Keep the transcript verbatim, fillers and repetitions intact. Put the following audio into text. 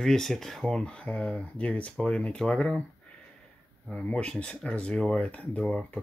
Весит он девять с половиной килограмм. Мощность развивает два.